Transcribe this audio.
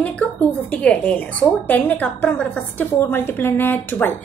10க்கும் 250க்கும் இடையில. ஸோ 10க்கு அப்புறம் வர ஃபர்ஸ்ட் 4 மல்டிபிள் என்ன? 12.